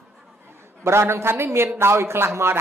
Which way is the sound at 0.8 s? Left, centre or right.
Right.